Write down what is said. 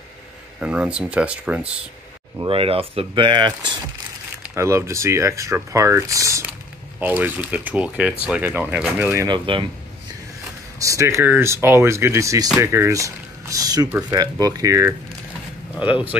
and run some test prints. Right off the bat, I love to see extra parts, always with the toolkits, like I don't have a million of them. Stickers, always good to see stickers. Super fat book here. That looks like